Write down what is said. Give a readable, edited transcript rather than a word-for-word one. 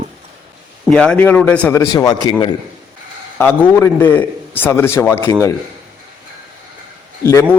ജ്ഞാനികളുടെ സദൃശവാക്യങ്ങൾ, അഗൂറിന്റെ സദൃശവാക്യങ്ങൾ,.